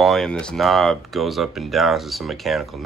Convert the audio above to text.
Volume, this knob goes up and down, so it's a mechanical